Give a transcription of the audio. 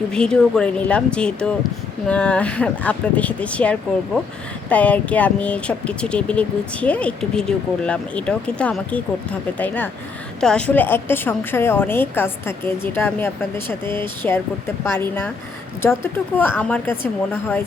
Video করে নিলাম, যেহেতু আপনাদের সাথে শেয়ার করব, তাই আর কি আমি সব কিছু টেবিলে গুছিয়ে একটু ভিডিও করলাম। এটাও কিন্তু আমাকেই করতে হবে, তাই না? তো আসলে একটা সংসারে অনেক কাজ থাকে যেটা আমি আপনাদের সাথে শেয়ার করতে পারি না। যতটুকু আমার কাছে মনে হয়।